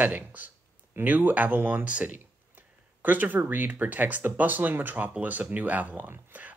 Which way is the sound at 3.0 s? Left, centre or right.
Right.